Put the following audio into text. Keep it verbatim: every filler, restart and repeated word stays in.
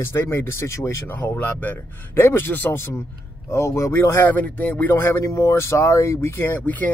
They made the situation a whole lot better. They was just on some, oh, well, we don't have anything. We don't have any more. Sorry, we can't, we can't.